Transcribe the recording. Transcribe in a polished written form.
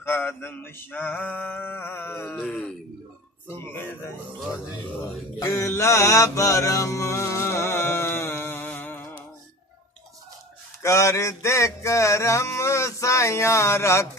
خادم شاہ۔ ٹھیک ہے جی۔ لے بھرم، کر دے کرم سائیاں، رکھ۔